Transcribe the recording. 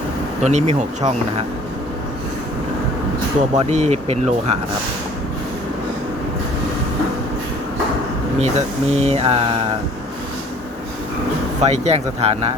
ตัวนี้มี 6 ช่องนะฮะ ตัว body เป็นโลหะครับ มีไฟแจ้งสถานะ